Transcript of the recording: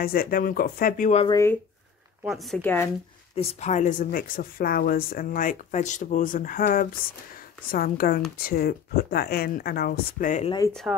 It. Then we've got February. Once again, this pile is a mix of flowers and like vegetables and herbs. So I'm going to put that in and I'll split it later.